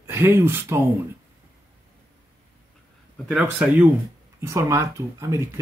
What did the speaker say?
Hailstone. Material que saiu em formato americano.